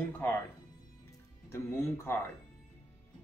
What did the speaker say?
Moon card. The Moon card.